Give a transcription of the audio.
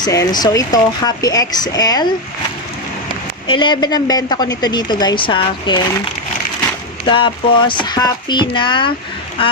So ito, Happy XL. 11 ang benta ko nito dito guys sa akin. Tapos, Happy na.